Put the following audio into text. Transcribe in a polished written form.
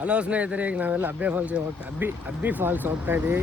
Hello ಸ್ನೇಹಿತರೆ, ಈಗ ನಾವೆಲ್ಲ ಅಬ್ಬೆ ಫಾಲ್ಸ್ಗೆ ಹೋಗ್ತಾ ಅಬ್ಬಿ ಫಾಲ್ಸ್ ಹೋಗ್ತಾ ಇದೀವಿ.